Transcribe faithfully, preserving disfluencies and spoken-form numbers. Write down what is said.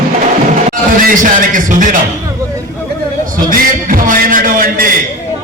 భారతదేశానికి సుదినం. సుదీర్ఘమైనటువంటి.